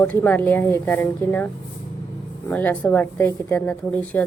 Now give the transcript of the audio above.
मोठी मारली आहे, कारण की ना मला असं वाटतंय की त्यांना थोडीशी.